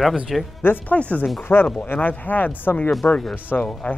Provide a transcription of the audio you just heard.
That was Jake. This place is incredible, and I've had some of your burgers, so I